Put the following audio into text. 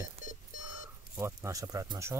Вот наш брат нашел.